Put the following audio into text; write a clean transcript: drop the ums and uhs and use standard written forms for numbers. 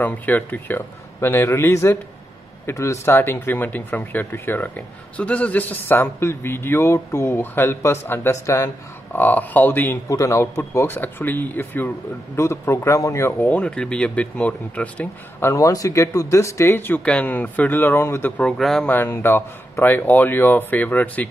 From here to here. When I release it, it will start incrementing from here to here again. So this is just a sample video to help us understand how the input and output works. Actually, if you do the program on your own, it will be a bit more interesting. And once you get to this stage, you can fiddle around with the program and try all your favorite C.